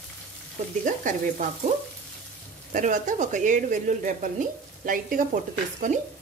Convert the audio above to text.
కొద్దిగా కరివేపాకు, తర్వాత ఒక 7 వెల్లుల్లి రెబ్బల్ని లైట్గా పొట్టు తీసుకొని.